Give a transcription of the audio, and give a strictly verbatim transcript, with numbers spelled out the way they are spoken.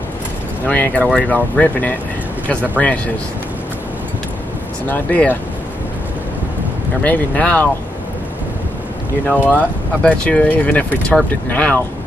Then we ain't gotta worry about ripping it because of the branches. It's an idea. Or maybe now, you know what? I bet you even if we tarped it now,